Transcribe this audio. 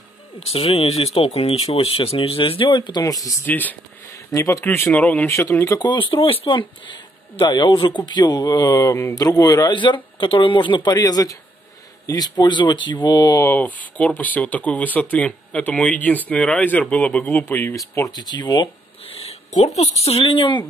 К сожалению, здесь толком ничего сейчас нельзя сделать, потому что здесь не подключено ровным счетом никакое устройство. Да, я уже купил другой райзер, который можно порезать и использовать его в корпусе вот такой высоты. Это мой единственный райзер, было бы глупо и испортить его. Корпус, к сожалению,